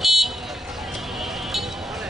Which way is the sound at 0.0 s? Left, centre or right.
Centre.